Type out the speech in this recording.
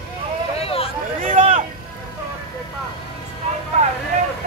¡Viva!